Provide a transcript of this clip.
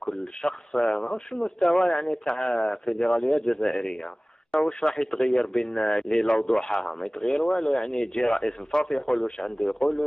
كل شخص ماهوش المستوى يعني تاع فيدرالية جزائرية. واش راح يتغير بين ليلة وضحاها؟ ما يتغير والو، يعني يجي رئيس الفاف يقول واش عنده يقول.